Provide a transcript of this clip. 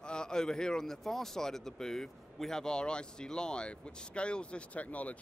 Over here on the far side of the booth, we have our ICLive, which scales this technology.